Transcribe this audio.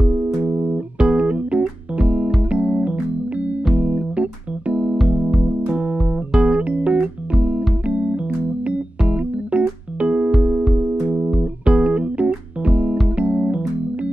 (no speech)